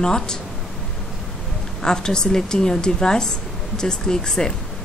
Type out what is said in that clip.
Not. After selecting your device, just click save.